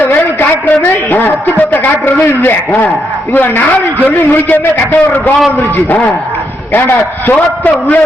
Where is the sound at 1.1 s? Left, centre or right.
Left.